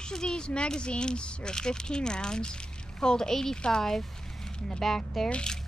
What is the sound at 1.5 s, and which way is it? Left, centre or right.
Speech, left.